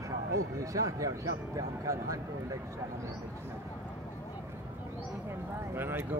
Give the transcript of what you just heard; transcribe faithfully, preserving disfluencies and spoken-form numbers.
Oh, ich sag ja, ich hab, wir haben keine Hand und nichts. You can buy. When I go.